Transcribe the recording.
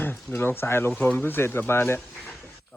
ดูน้องสายลงโคลนพิเศษกลับมาเนี่ย